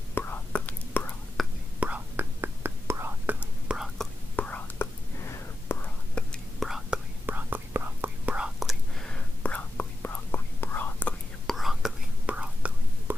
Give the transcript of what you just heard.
Broccoli, broccoli, broccoli, broccoli, broccoli, broccoli, broccoli, broccoli, broccoli, broccoli, broccoli, broccoli, broccoli, broccoli, broccoli, broccoli.